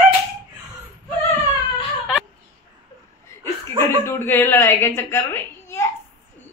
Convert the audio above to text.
इसकी घड़ी टूट गई लड़ाई के चक्कर में। यस।